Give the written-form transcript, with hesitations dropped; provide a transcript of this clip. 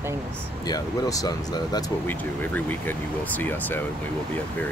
Things. Yeah, the Widow Sons, that's what we do. Every weekend you will see us out, and we will be at various